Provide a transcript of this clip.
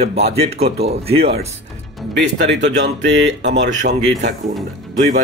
Budget কত? Viewers, বিস্তারিত জানতে আমার সঙ্গেই থাকুন। দুই।